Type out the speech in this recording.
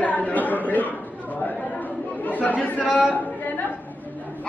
तो सर, जिस तरह।